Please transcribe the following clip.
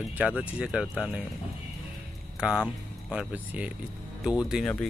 ज़्यादा चीज़ें करता नहीं हूँ, काम और बस ये 2 दिन अभी।